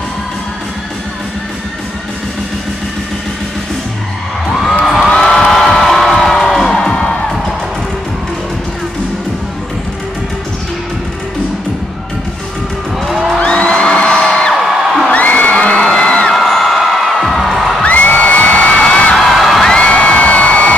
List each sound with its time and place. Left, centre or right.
4.5 s a sound: centre
5.1 s music: centre
6.8 s music: centre
13.4 s music: left
14.6 s music: centre
15.0 s whoop: left
16.3 s music: centre
17.8 s music: left
19.1 s music: centre
19.7 s music: left